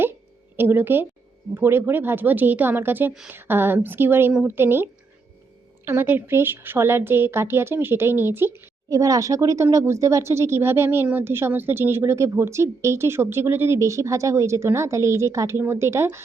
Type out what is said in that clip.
এগুলোকে ভরে ভরে ভাজবো। যেহেতু আমার কাছে স্কিউয়ার এই মুহূর্তে নেই, আমাদের ফ্রেশ শলার যে কাঠি আছে আমি সেটাই নিয়েছি। এবার আশা করি তোমরা বুঝতে পারছো যে কীভাবে আমি এর মধ্যে সমস্ত জিনিসগুলোকে ভরছি। এই যে সবজিগুলো যদি বেশি ভাজা হয়ে যেত না, তাহলে এই যে কাঠির মধ্যে এটা